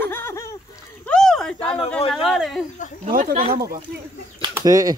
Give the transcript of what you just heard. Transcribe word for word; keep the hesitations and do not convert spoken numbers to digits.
Uh, ahí están los ganadores. Nosotros ganamos, va. Sí.